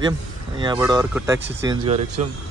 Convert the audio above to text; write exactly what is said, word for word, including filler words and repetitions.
यहाँबाट अर्को taxi change गरेको छौँ।